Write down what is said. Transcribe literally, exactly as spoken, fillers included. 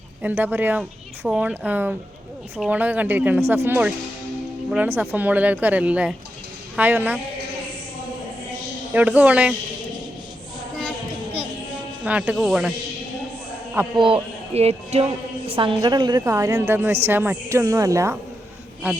എന്താ പറയുക, ഫോൺ ഫോണൊക്കെ കണ്ടിരിക്കണം. സഫമോൾ, ഇവളാണ് സഫമോൾ, എല്ലാവർക്കും അറിയാലല്ലേ? ഹായ് പറഞ്ഞാ. എവിടേക്ക് പോണേ? നാട്ടിലേക്ക് പോവാണ്. അപ്പോൾ ഏറ്റവും സങ്കടമുള്ളൊരു കാര്യം എന്താണെന്ന് വെച്ചാൽ മറ്റൊന്നുമല്ല, അത്.